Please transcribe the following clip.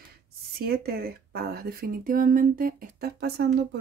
Siete de espadas. Definitivamente estás pasando por